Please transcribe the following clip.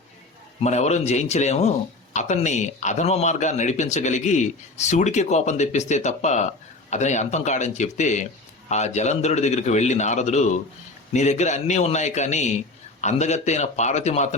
మనెవరూ జయించలేము. అతన్ని అధర్మ మార్గాన్ని నడిపించగలిగి శివుడికి కోపం తెప్పిస్తే తప్ప అతని అంతం కాడని చెప్తే, ఆ జలంధరుడి దగ్గరికి వెళ్ళి నారదుడు, నీ దగ్గర అన్నీ ఉన్నాయి కానీ అందగత్తైన పార్వతి మాత్రం.